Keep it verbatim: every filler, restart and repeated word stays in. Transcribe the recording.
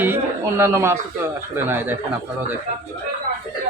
অন্যান্য মাছও তো আসলে নাই, দেখেন আপনারাও দেখেন।